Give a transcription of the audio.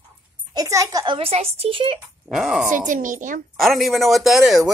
It's like an oversized t-shirt. Oh. So it's a medium. I don't even know what that is.